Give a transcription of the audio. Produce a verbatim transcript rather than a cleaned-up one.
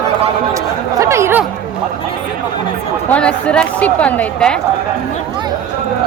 ಸ್ವಲ್ಪ ಇರು. ಒಣಸು ರಶ್ ಅಂದೈತೆ.